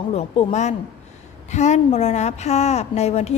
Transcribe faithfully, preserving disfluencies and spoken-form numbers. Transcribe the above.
หลวงปู่มั่น ท่านมรณภาพในวันที่